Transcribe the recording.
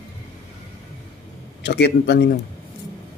Sakit pa nino.